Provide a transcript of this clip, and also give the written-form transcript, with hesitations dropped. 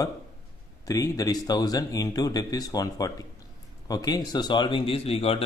3, that is 1000 into depth is 140. Okay, so solving this we got the